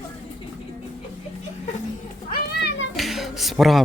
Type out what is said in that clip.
Справ.